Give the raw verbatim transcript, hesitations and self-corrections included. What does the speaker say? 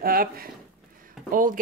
Up. Old